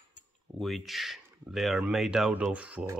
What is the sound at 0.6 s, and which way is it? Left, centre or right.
Speech, centre.